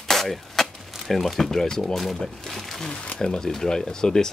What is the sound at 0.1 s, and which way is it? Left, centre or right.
Speech, centre.